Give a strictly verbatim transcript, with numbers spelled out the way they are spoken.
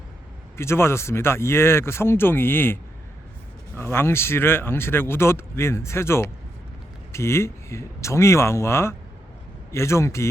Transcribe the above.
비좁아졌습니다. 이에 그 성종이 왕실을 왕실에 우더린 세조 비 정희왕후와 예종비.